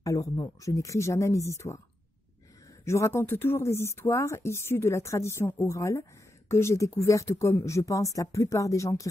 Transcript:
Alors non, je n'écris jamais mes histoires. Je raconte toujours des histoires issues de la tradition orale que j'ai découverte comme, je pense, la plupart des gens qui